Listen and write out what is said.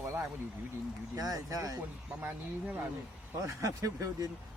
รากมันอยู่ผิวดินผิวดิน ใช่ใช่ ก็ควรประมาณนี้ใช่ป่ะพี่ เพราะผิวดิน